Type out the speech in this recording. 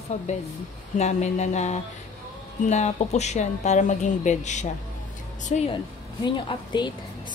Bed namin na pupush yan para maging bed siya. So, yun. Yun yung update.